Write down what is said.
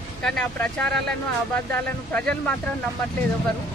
కానీ ఆ ప్రచారాలను, ఆ అబద్ధాలను ప్రజలు మాత్రం నమ్మట్లేదు ఎవరు.